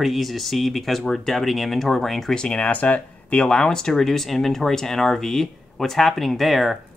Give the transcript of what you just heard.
Pretty easy to see because we're debiting inventory, we're increasing an asset. The allowance to reduce inventory to NRV, what's happening there